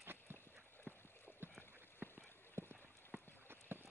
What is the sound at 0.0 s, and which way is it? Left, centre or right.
Clip-clop, right.